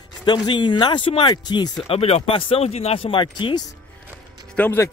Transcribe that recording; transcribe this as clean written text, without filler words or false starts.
Estamos em Inácio Martins, ou melhor, passamos de Inácio Martins. Estamos aqui.